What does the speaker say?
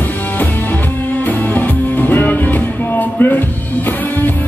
Well, you keep on betting.